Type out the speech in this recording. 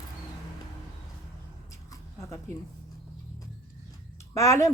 ปลากระถิน ปลาเริ่ม